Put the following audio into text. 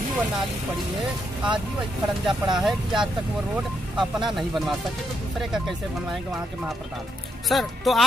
भी वह नाली पड़ी है, आज भी वही खड़ंजा पड़ा है कि आज तक वो रोड अपना नहीं बनवा सके, तो दूसरे का कैसे बनवाएंगे वहाँ के महाप्रधान। सर तो।